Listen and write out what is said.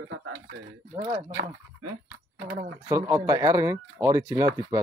Serut OTR ini original di.